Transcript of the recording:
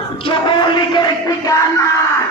যুবলীগের ঠিকানা।